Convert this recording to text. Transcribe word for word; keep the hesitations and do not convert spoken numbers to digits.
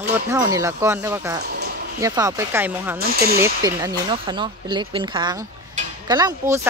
รถเฮานี่ละก่อนแต่ว่าก็ อย่าฝ่าไปไกลหมองหันมันเป็นเหล็กเป็นอันนี้เนาะค่ะเนาะเป็นเหล็กเป็นค้าง กำลังปู